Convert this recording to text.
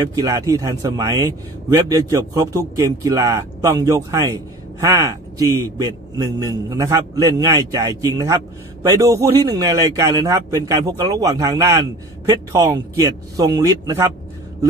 บกีฬาที่ทันสมัย เว็บเดียวจบครบทุกเกมกีฬาต้องยกให้ 5G Bet 11 นะครับ เล่นง่ายจ่ายจริงนะครับ ไปดูคู่ที่ 1 ในรายการเลยนะครับ เป็นการพบกันระหว่างทางด้านเพชรทองเกียรติทรงฤทธิ์นะครับ